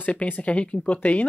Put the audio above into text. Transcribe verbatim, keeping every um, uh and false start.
Você pensa que é rico em proteína.